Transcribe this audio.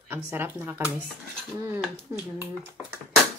Ang sarap, nakakamiss.